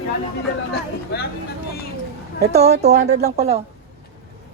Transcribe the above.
Ito, 200 lang pala, oh.